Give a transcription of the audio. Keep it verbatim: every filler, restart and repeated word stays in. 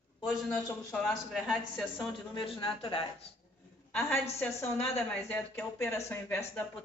Hoje nós vamos falar sobre a radiciação de números naturais. A radiciação nada mais é do que a operação inversa da